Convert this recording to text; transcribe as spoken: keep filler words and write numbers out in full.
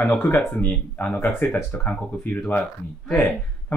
あの、くがつに、あの、学生たちと韓国フィールドワークに行って、はい。